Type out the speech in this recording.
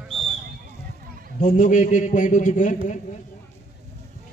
दोनों के एक एक पॉइंट हो चुके हैं।